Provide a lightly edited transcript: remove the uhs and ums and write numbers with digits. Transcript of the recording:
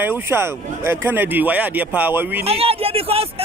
Wohwɛ a, Kennedy wayɛ adeɛ paa, wawi ni. Ayɛ adeɛ because.